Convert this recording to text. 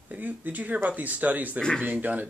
Did you hear about these studies that were being done at